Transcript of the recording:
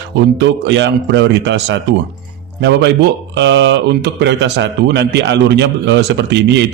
untuk yang prioritas 1. Nah, Bapak Ibu, untuk prioritas 1 nanti alurnya seperti ini, yaitu.